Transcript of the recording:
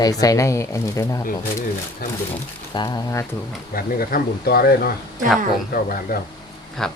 ใส่ในอันนี้ด้วยนะครับผม ใช่นี่แหละทำบุญ สาธุ บาทนี้ก็ทำบุญต่อได้เนาะ ครับผม 9 บาทแล้ว ครับ